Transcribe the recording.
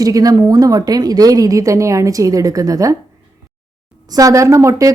ഇരിക്കുന്ന 3 മുട്ടയും ഇതേ രീതിയിൽ തന്നെയാണ് ചെയ്തെടുക്കുന്നത്. സാധാരണ മുട്ടയൊക്കെ